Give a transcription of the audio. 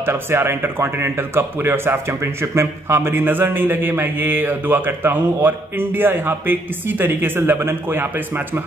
तरफ से आ रहा है inter continental cup पूरे और सैफ चैंपियनशिप में। हाँ, मेरी नजर नहीं लगे, मैं ये दुआ करता हूं। और इंडिया यहाँ पे किसी तरीके से लेबनान को यहाँ पे इस मैच में।